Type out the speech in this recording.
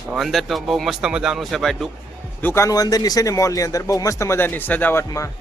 અંદર તો બહુ મસ્ત મજાનું છે ભાઈ. દુકાનો અંદરની છે ને મોલની અંદર બહુ મસ્ત મજાની સજાવટમાં.